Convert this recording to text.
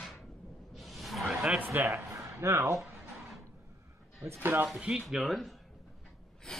All right, that's that. Now, let's get out the heat gun.